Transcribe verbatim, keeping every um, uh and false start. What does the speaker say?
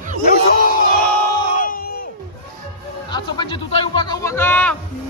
A co będzie tutaj? Uwaga, uwaga!